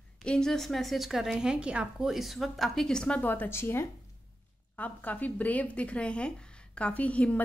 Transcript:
Angels message कर रहे हैं कि आपको इस वक्त आपकी किस्मत बहुत अच्छी है, आप काफ़ी ब्रेव दिख रहे हैं, काफ़ी हिम्मत।